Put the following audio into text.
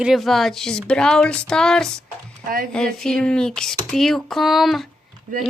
Nagrywać z Brawl Stars, filmik z piłką.